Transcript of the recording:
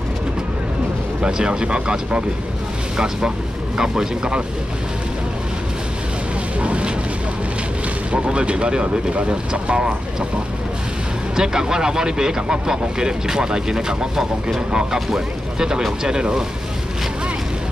来，这样是帮我加一包去，加一包，干贝先加啦。我讲欲卖到了，欲卖到了，10包啊，10包。这仝款头毛你卖，仝款半公斤的，毋是半大斤的，仝款半公斤的，吼，干贝，这逐个用煎的就好。